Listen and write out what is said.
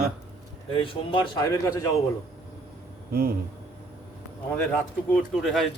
এই সোমবার সাহেবের কাছে যাবো বলো। হুম। আমাদের রাতটুকু একটু রেহাই।